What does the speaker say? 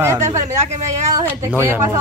Esta enfermedad que me ha llegado, gente, que he pasado.